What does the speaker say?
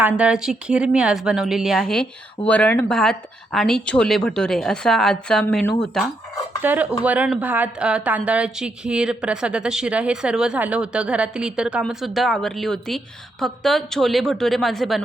तांदळाची खीर मी आज बनवलेली आहे. वरण भात आणि छोले भटुरे असा आजचा मेनू होता. तर वरण भात, तांदळाची खीर, प्रसादाचा शिरा हे सर्व झालं होतं. घरातील इतर कामंसुद्धा आवरली होती. फक्त छोले भटुरे माझे.